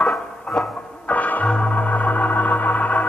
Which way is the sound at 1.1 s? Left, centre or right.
Left.